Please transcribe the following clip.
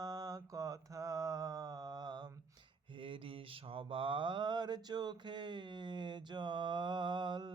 কথা, হেরি সবার চোখে জল।